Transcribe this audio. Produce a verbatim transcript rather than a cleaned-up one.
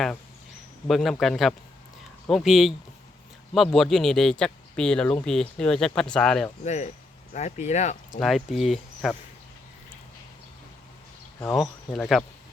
เบิ่งนำกันครับ หลวงพี่ มาบวชอยู่นี่ได้จักปีแล้วหลวงพี่หรือว่าจักพรรษาแล้ว ได้หลายปีแล้ว หลายปีครับ เอานี่แหละครับ